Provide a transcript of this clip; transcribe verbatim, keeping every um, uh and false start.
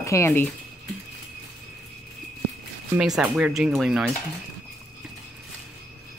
Candy. It makes that weird jingling noise.